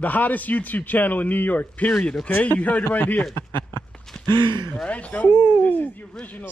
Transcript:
The hottest YouTube channel in New York, period, okay? You heard it right here. All right, this is the original.